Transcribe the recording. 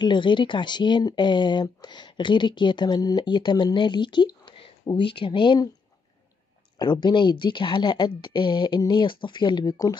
لغيرك عشان غيرك يتمناه ليكي، وكمان ربنا يديكي على قد النية الصافية اللي بتكون.